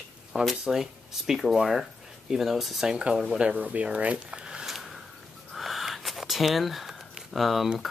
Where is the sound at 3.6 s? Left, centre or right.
Right; by 7.7 s centre.